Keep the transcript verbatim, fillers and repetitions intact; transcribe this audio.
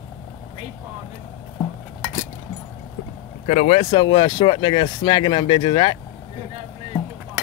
Baseball, nigga. Coulda went somewhere short nigga smacking them bitches, right?